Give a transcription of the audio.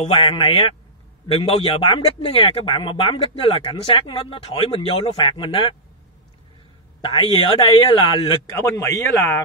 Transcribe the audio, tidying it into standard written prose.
Vàng này á, đừng bao giờ bám đít nó nha các bạn, mà bám đít nó là cảnh sát nó thổi mình vô, nó phạt mình á. Tại vì ở đây á, là luật ở bên Mỹ á, là.